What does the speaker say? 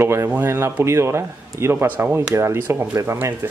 Lo cogemos en la pulidora y lo pasamos y queda liso completamente.